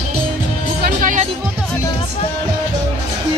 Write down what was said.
Bukan kayak di foto ada apa?